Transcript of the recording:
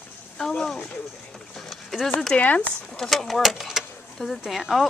Elmo. Does it dance? It doesn't work. Does it dance? Oh.